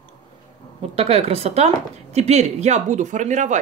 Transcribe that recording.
Вот такая красота. Теперь я буду формировать.